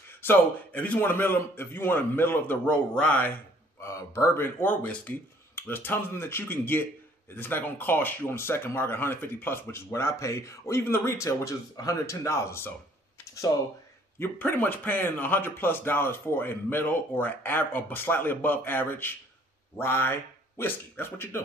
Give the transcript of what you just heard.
So if you want a middle of the road rye, bourbon or whiskey, there's tons of them that you can get. It's not going to cost you on the second market 150 plus, which is what I pay, or even the retail, which is $110 or so. So you're pretty much paying 100 plus dollars for a middle or a slightly above average rye whiskey. That's what you do.